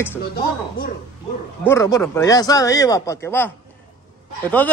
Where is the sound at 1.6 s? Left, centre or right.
Centre.